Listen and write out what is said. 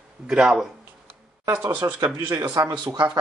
grały. Teraz troszeczkę bliżej o samych słuchawkach.